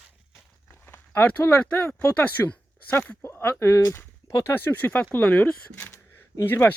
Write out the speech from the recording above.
Artı olarak da potasyum. Saf potasyum sülfat kullanıyoruz. İncir.